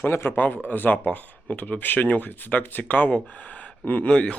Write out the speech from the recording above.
У мене пропав запах. Ну, тобто, взагалі нюх, це так цікаво. Ну,